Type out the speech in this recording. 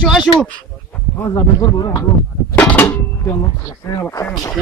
اشو اشو. هذا بنضربه، روح روح. يلا. حسين.